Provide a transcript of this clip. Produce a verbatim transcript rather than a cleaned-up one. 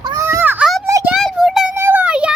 Aa, abla gel, burada ne var ya?